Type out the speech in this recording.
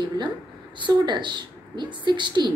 Kevalam Sodash means 16.